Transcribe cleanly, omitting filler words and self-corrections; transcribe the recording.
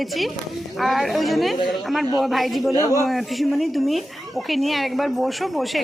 আর ওই জন্যে আমার ভাইজি বললো, পিসিমণি তুমি ওকে নিয়ে আরেকবার বসো, বসে।